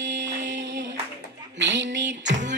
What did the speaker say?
मैंने।